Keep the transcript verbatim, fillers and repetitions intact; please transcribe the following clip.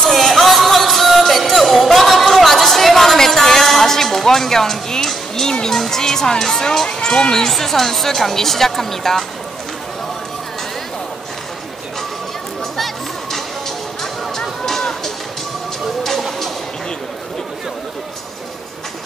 재언 선수 매트 오 번 앞으로 와주시기 칠 번 바랍니다. 매트 사십오 번 경기 이민지 선수, 조문수 선수 경기 시작합니다.